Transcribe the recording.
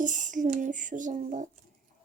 Silmiyor şu zımba.